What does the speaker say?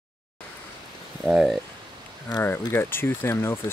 Alright. Alright, we got two Thamnophis